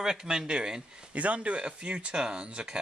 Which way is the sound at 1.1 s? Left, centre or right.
Right.